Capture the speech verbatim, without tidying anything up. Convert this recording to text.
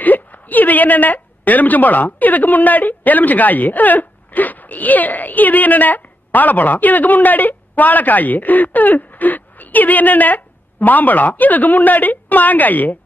இது என்னென்ன? எலுமிச்சம்பழம். இதுக்கு முன்னாடி எலுமிச்சங்காய். இது என்னென்ன? வாழைப்பழம். இதுக்கு முன்னாடி வாழைக்காய். இது என்னென்ன? மாம்பழம். இதுக்கு முன்னாடி மாங்காய்.